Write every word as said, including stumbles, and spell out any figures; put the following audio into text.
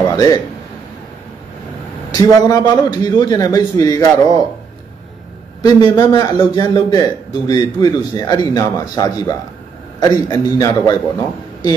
ပါတယ်။ထီဝါသနာပါလို့ထီထိုးခြင်းတဲ့မိတ်ဆွေတွေကတော့ ပင်ပင်ပန်းပန်းအလုပ်ကျန်းလုပ်တဲ့သူတွေတွေ့လို့ရှိရင် အဲ့ဒီနားမှာရှာကြည့်ပါ။ အဲ့ဒီအနီးနားတစ်ဝိုက်ပေါ့နော်။ အင်